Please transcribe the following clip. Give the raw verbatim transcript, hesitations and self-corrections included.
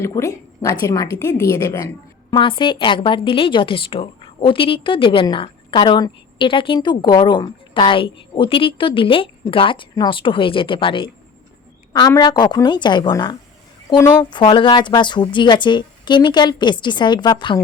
করে গাছের মাটিতে দিয়ে দেবেন। মাসে একবার দিলেই যথেষ্ট, অতিরিক্ত দেবেন না, কারণ এটা কিন্তু গরম, তাই অতিরিক্ত দিলে গাছ নষ্ট হয়ে যেতে পারে। আমরা কখনোই চাইব না কোনো ফল গাছ বা সবজি গাছে কেমিক্যাল পেস্টিসাইড বা ফাঙ্গ।